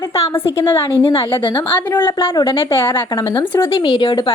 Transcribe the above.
താമസിക്കുന്നതാണ് ഇനി നല്ലതെന്നും അതിനുള്ള പ്ലാൻ ഉടനെ തയ്യാറാക്കണമെന്നും ശ്രുതി മീരയോട്.